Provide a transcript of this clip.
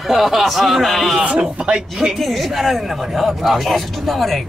지는 안 해주고 그때 의지가 된단 말이야. 근데 계속 준단 말이야.